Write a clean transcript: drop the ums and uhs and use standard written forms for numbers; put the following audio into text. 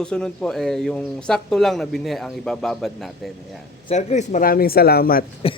Susunod po eh, yung sakto lang na binhi ang ibababad natin. Ayan. Sir Chris, maraming salamat.